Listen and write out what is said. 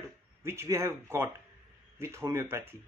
Which we have got with homeopathy.